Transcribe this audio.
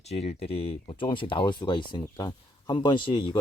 물질들이 뭐 조금씩 나올 수가 있으니까 한 번씩 이거.